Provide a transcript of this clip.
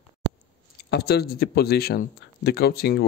After the deposition, the coating